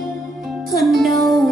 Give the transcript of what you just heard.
Thân đau.